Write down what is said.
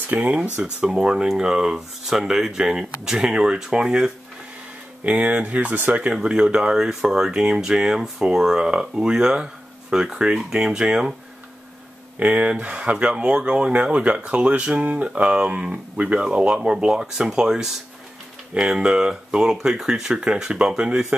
Games. It's the morning of Sunday, January 20th, and here's the second video diary for our game jam for Ouya, for the Create Game Jam. And I've got more going now. We've got collision, we've got a lot more blocks in place, and the little pig creature can actually bump into